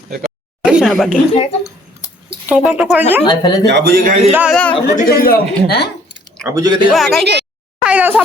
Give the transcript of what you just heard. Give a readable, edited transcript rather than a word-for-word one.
সোনা পাখি, তোকে একটু করে দে। আবুজিকে খাই দে। দাও, দাও। আবুজিকে দিয়ে দাও। হ্যাঁ। আবুজিকে দিয়ে ও একাই খাই দাও সব।